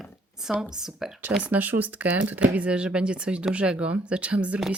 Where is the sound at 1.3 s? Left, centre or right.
Right.